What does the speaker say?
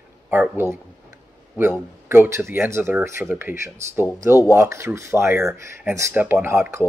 will go to the ends of the earth for their patients. They'll walk through fire and step on hot coals.